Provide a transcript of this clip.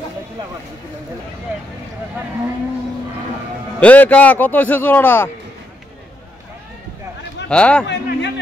এ কা কত হয়েছে জোড়াটা? হ্যাঁ।